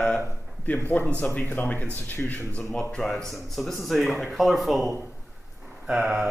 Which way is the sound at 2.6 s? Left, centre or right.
Centre.